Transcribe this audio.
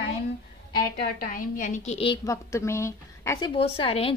Time, at a time यानी कि एक वक्त में, ऐसे बहुत सारे हैं।